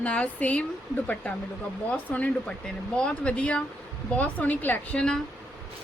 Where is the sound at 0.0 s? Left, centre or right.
Centre.